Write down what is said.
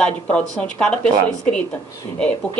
De produção de cada pessoa escrita. Porque